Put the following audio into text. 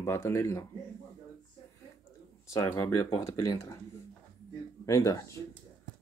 Bata nele não. Sai, eu vou abrir a porta pra ele entrar. Vem, Dart.